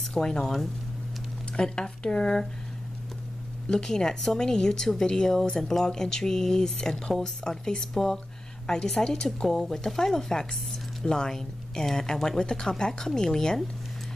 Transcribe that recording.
Going on. And after looking at so many YouTube videos and blog entries and posts on Facebook, I decided to go with the Filofax line, and I went with the Compact Chameleon.